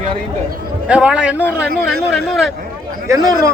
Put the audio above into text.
വാള 800 രൂപ, 800 800 800 800 രൂപ.